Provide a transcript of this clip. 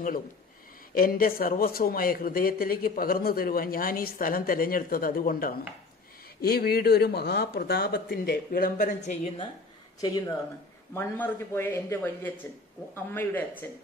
എന്റെ സർവസ്വമായ ഹൃദയത്തിലേക്ക് പകർന്നു തരുവാൻ ഞാൻ ഈ സ്ഥലം തിരഞ്ഞെടുത്തത് അതുകൊണ്ടാണ്. ഈ വീട് ഒരു മഹാപ്രതാപത്തിന്റെ വിളംബരം ചെയ്യുന്നതാണ്. മൺമറഞ്ഞു പോയ എന്റെ വല്യച്ഛൻ, അമ്മയുടെ അച്ഛൻ.